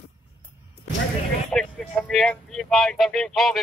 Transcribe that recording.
6 to command, be advised, I'm being pulled.